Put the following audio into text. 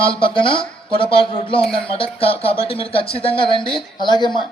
Mall పక్కన కొర్రపాడు రోడ్లో ఉందన్నమాట. కాబట్టి మీరు ఖచ్చితంగా రండి. అలాగే.